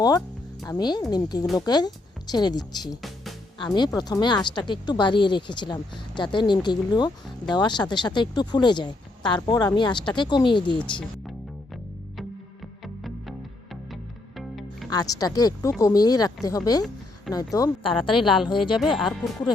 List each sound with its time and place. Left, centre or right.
0.7 s speech: centre
2.9 s music: centre
3.6 s speech: centre
12.8 s music: centre
14.8 s speech: centre
18.8 s speech: centre